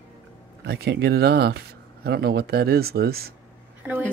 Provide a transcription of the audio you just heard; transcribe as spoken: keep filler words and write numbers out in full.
I can't get it off. I don't know what that is, Liz. How do I